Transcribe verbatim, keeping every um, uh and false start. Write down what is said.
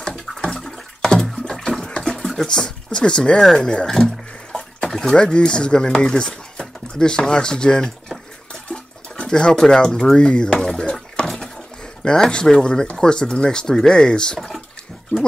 Let's, let's get some air in there, because that yeast is gonna need this additional oxygen to help it out and breathe a little bit. Now, actually, over the course of the next three days, we